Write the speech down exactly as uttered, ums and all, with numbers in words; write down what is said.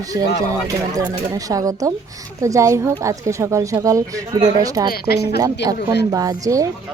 Official চ্যানেলে তোমাদের অনেক অনেক স্বাগতম। তো যাই হোক, আজকে সকাল সকাল ভিডিওটা স্টার্ট করে নিলাম। এখন বাজে।